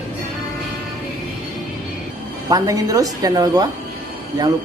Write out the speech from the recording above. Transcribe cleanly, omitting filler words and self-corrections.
Pantengin terus channel gua. Jangan lupa.